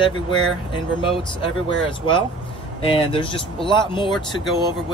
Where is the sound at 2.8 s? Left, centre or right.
Centre.